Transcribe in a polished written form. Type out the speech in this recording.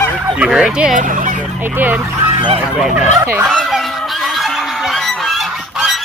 Do you hear it? I did. No, I don't know. Okay.